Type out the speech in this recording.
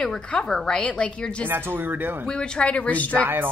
To recover, right? Like you're just... And that's what we were doing. We would try to restrict.